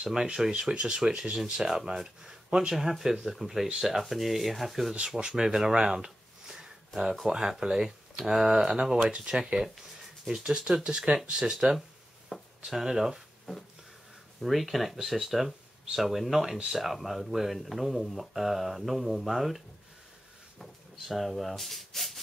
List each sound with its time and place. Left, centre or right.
0.0 s speech: centre
12.3 s a sound: centre
12.6 s speech: centre
14.4 s speech: centre